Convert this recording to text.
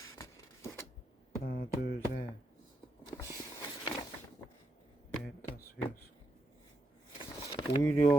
하나, 둘, 셋, 넷, 다섯, 여섯. 오히려.